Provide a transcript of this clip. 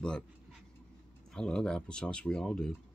But I love applesauce. We all do.